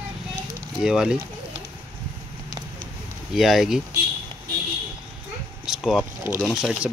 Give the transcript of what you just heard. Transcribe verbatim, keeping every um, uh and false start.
ये वाली ये आएगी, इसको आपको दोनों साइड से।